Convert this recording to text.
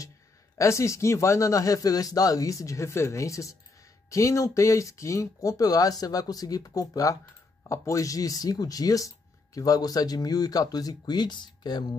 Essa skin vai na referência da lista de referências. Quem não tem a skin, compre lá, você vai conseguir comprar após de 5 dias, que vai gostar de 1014 quids, que é.